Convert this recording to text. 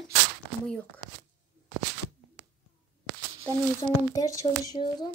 Ama yok. Ben o zaman ders çalışıyordum.